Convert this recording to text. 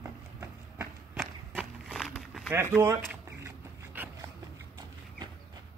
Rechtdoor.